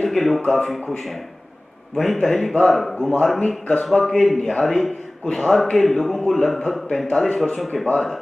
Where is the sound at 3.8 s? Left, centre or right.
Centre.